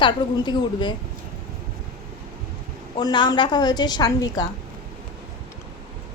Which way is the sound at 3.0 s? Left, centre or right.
Centre.